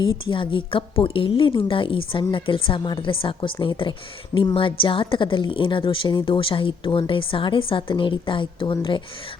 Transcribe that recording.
ರೀತಿಯಾಗಿ ಕಪ್ಪು ಎಳ್ಳಿನಿಂದ ಈ ಸಣ್ಣ ಕೆಲಸ ಮಾಡಿದ್ರೆ ಸಾಕು ಸ್ನೇಹಿತರೆ. ನಿಮ್ಮ ಜಾತಕದಲ್ಲಿ ಏನಾದರೂ ಶನಿ ದೋಷ ಇತ್ತು ಅಂದರೆ, 7.5 ನಡೀತಾ ಇತ್ತು ಅಂದರೆ,